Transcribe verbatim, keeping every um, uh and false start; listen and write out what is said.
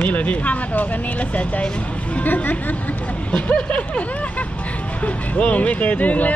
นี่เลยพี่ ถ้ามันออกอันนี้แล้วเสียใจนะ โอ้ไม่เคยถูกหรอก